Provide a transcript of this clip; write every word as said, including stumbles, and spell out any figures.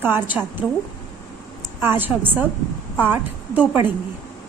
नमस्कार छात्रों, आज हम सब पाठ दो पढ़ेंगे।